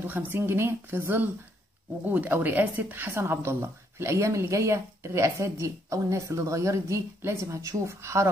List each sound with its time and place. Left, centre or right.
0.0 s speech: right